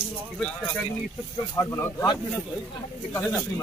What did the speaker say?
एक चार आदमी इसको घाट बनाओ, घाट में।